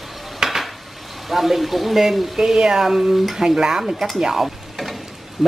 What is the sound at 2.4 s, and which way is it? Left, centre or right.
Speech, centre.